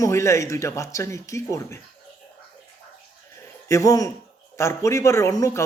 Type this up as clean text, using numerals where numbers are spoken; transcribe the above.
মহিলা এই দুইটা বাচ্চা নিয়ে কি করবে? এবং তার পরিবারের অন্য।